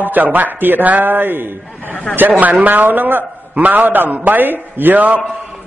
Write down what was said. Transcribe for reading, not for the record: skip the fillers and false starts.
ចង្វាក់ទៀតហើយ។ ចឹងបានមកហ្នឹង មកដើម្បីយក